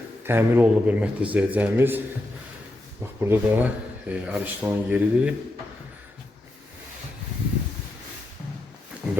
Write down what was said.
Təmir olunub, hörmətli izləyicilərimiz. Bax, burada da Ariston yeridir.